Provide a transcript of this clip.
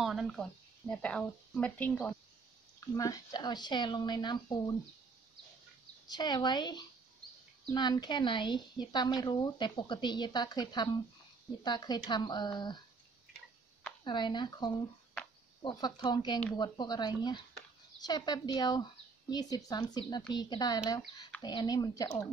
อนั่นก่อนเดี๋ยวไปเอาเม็ดทิ้งก่อน มาจะเอาแช่ลงในน้ำปูน แช่ไว้ นานแค่ไหนเยตาไม่รู้ แต่ปกติเยตาเคยทำ อะไรนะของ พวกฟักทองแกงบวชพวกอะไรเงี้ย แช่แป๊บเดียว20-30 นาทีก็ได้แล้ว แต่อันนี้มันจะออก